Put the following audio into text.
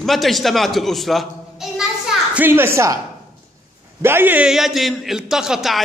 متى اجتمعت الأسرة؟ المساء. في المساء. بأي يد التقط.